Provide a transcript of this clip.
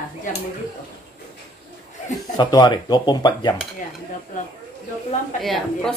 Jam begitu. Satu hari, 24 jam. Ya, 24 jam. Ya.